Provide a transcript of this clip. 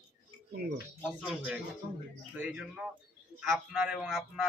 অচল হয়ে গেল। তো এই জন্য আপনার এবং আপনার।